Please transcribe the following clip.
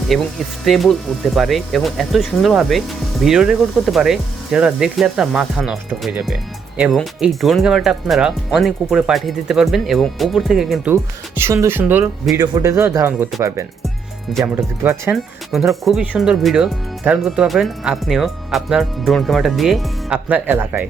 এবং স্টেবল উঠতে পারে এবং এত সুন্দরভাবে ভিডিও রেকর্ড করতে পারে যেটা দেখলে আপনার মাথা নষ্ট হয়ে যাবে। এবং এই ড্রোন ক্যামেরাটা আপনারা অনেক উপরে পাঠিয়ে দিতে পারবেন এবং উপর থেকে কিন্তু সুন্দর সুন্দর ভিডিও ফুটেজও ধারণ করতে পারবেন। যেমনটা দেখতে পাচ্ছেন বন্ধুরা, খুবই সুন্দর ভিডিও ধারণ করতে পারবেন আপনিও আপনার ড্রোন ক্যামেরাটা দিয়ে আপনার এলাকায়।